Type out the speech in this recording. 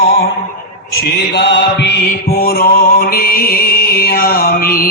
সে দাবি পূরণে আমি।